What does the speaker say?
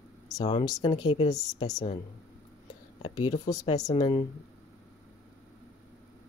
So I'm just going to keep it as a specimen. A beautiful specimen.